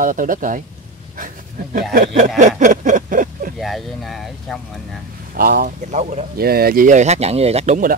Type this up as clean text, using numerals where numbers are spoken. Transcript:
Tư Đức rồi. Nó dài vậy nè. Dài vậy nè, ở sông mình nè. Ờ. Dịch lâu rồi đó. Vậy là chị ơi xác nhận như vậy chắc đúng rồi đó.